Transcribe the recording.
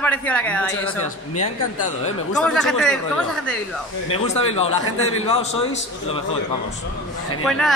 Parecido la quedada y eso? Muchas gracias. Me ha encantado, ¿eh? Me gusta mucho ¿Cómo es la gente de, vuestro rollo. ¿Cómo es la gente de Bilbao? Me gusta Bilbao. La gente de Bilbao sois lo mejor, vamos. Genial. Pues nada.